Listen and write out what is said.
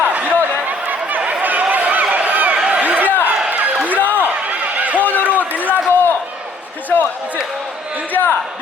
밀어내. 민지야, 밀어! 손으로 밀라고! 그쵸, 그치. 민지야.